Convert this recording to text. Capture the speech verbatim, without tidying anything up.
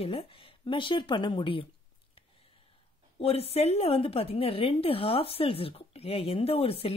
Measure பண்ண முடியும். ஒரு செல்ல வந்து பாத்தீங்கன்னா ரெண்டு ஹாஃப் செல்ஸ் இருக்கும் இல்லையா? எந்த ஒரு செல்.